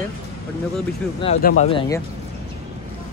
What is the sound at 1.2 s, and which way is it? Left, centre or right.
Speech, centre.